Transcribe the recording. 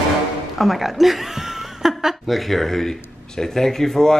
Oh my God. Look here, Hootie. Say thank you for watching.